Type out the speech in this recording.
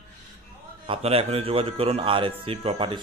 আপনারা এখনই যোগাযোগ করুন RSC property.